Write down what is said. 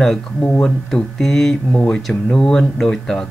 នូវក្បួនទស្សន៍ទាយមួយចំនួនដូចត